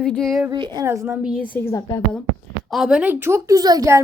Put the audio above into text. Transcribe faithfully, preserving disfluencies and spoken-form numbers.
Videoyu bir en azından bir yedi sekiz dakika yapalım. Abone çok güzel gelmiş.